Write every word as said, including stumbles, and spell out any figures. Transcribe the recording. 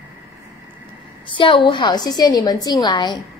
下午好，谢谢你们进来。